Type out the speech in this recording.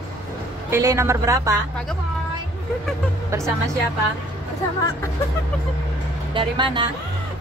Pilih nomor berapa? Pak Gemoy. Bersama siapa? Bersama. Dari mana?